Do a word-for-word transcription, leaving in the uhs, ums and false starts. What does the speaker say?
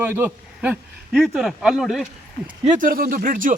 ಇದು ಹ? ಈ ಥರ ಅಲ್ಲಿ ನೋಡಿ, ಈ ಥರದೊಂದು ಬ್ರಿಡ್ಜು.